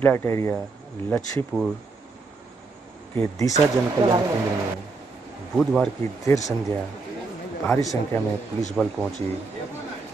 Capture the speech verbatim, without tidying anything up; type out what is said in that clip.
Light area Lachhipur के दिशा जन कल्याण केंद्र में बुधवार की देर संध्या भारी संख्या में पुलिस बल पहुंची।